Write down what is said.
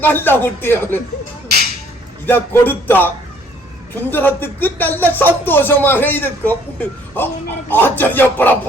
நல்ல குட்டிகள். இத கொடுத்தா சுந்தரத்துக்கு நல்ல சந்தோஷமாக இருக்கும். ஆச்சரியப்பட.